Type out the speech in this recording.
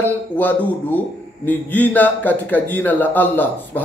Wadudu ni jina katika jina la Allah.